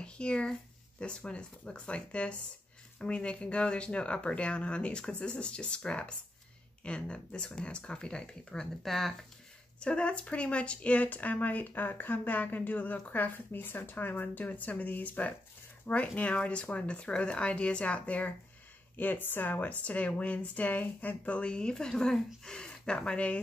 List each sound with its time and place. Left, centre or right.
0.0 s speech: left
8.8 s speech: centre
9.8 s speech: left
18.9 s speech: left
19.8 s speech: left